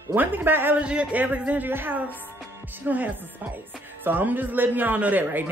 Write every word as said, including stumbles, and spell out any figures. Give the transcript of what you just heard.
One thing about Alexandria House, she gonna have some spice. So I'm just letting y'all know that right now.